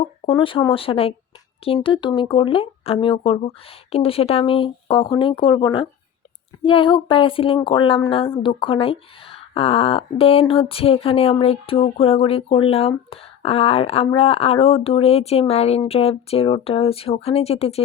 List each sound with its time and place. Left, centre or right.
0.3 s speech: left